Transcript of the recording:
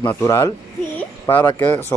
Natural. Sí. Para que